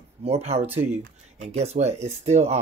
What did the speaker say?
More power to you. And guess what? It's still